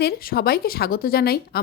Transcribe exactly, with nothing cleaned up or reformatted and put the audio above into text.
সবাইকে স্বাগত জানাই।